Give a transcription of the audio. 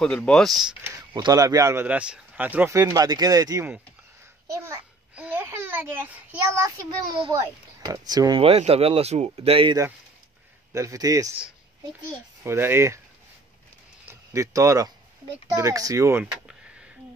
الباص وطالع بيه على المدرسة. هتروح فين بعد كده يا تيمو؟ نروح المدرسة. يلا سيب الموبايل. هتسيب الموبايل؟ طب يلا سوق. ده إيه ده؟ ده الفتيس. فتيس. وده إيه؟ دي الطارة. بالطارة. دركسيون.